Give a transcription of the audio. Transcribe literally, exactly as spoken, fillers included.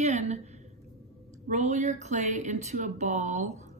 Again, roll your clay into a ball.